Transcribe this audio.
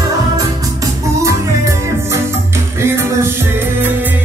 Ooh, yes, in the shade.